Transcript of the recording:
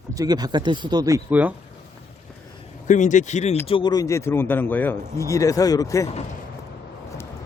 이쪽에 바깥에 수도도 있고요. 그럼 이제 길은 이쪽으로 이제 들어온다는 거예요. 이 길에서 이렇게.